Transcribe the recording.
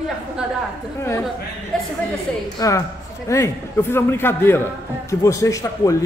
Na data. É 56. Ah, hein? Eu fiz uma brincadeira que você está colhendo.